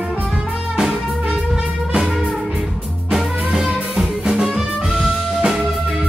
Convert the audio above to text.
(no speech)